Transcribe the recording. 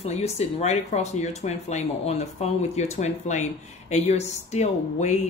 You're sitting right across from your twin flame or on the phone with your twin flame, and you're still weighed